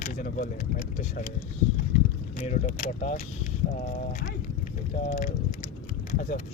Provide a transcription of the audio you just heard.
কি যেন বলে মাইট্টে সারের muriate of potash, এটা আচ্ছা।